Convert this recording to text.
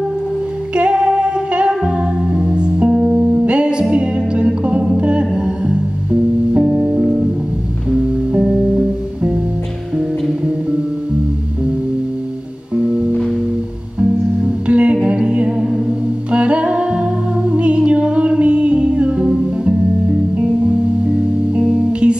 Que jamás despierto encontrará. Plegaria para un niño dormido.